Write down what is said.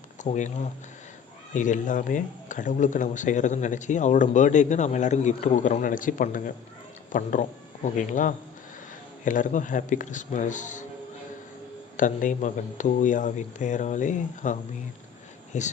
ஓகேங்களா? இது எல்லாமே கடவுளுக்கு நம்ம செய்கிறதுன்னு நினச்சி, அவரோட பர்த்டேக்கு நம்ம எல்லாருக்கும் கிஃப்ட் கொடுக்குறோம்னு நினச்சி பண்ணுங்க, பண்ணுறோம். ஓகேங்களா? எல்லாருக்கும் ஹாப்பி கிறிஸ்மஸ். தந்தை, மகன், தூயாவின் பெயராலே ஆமீன்.